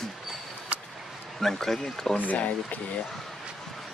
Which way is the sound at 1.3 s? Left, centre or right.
Centre.